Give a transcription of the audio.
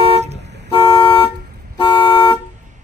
Leave it like that.